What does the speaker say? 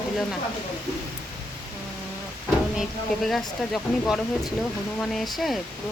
দিল না, কারণ এই পেঁপে গাছটা যখনই বড় হয়েছিল হনুমানে এসে পুরো।